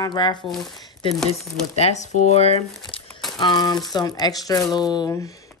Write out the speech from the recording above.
Raffle, then this is what that's for. Some extra little